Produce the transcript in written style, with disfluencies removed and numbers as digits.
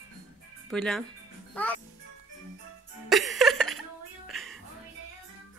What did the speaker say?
Buğlem.